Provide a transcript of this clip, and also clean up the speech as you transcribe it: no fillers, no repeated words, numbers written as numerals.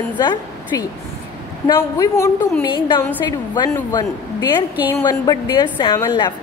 Ones are 3. Now we want to make downside 1 1. There came 1 but there 7 left.